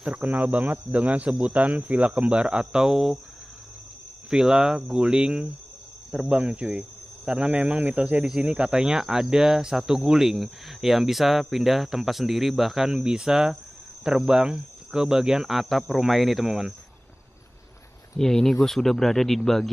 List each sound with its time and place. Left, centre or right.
0.0 s speech: right; by 3.2 s centre
4.3 s speech: centre
18.1 s speech: centre